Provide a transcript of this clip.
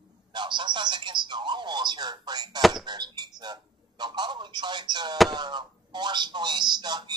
Now, since that's against the rules here at Freddy Fazbear's Pizza, they'll probably try to forcefully stuff you.